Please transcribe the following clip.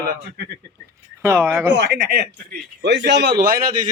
হ্যাঁ, এখন হইছে আমাকে ভাই না দিছি।